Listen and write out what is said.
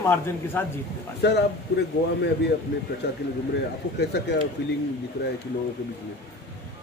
Margin के साथ जीतने वाले। सर, आप पूरे गोवा में अभी अपने प्रचार के लिए घूम रहे हैं, आपको कैसा क्या फीलिंग दिख रहा है कि लोगों के बीच में?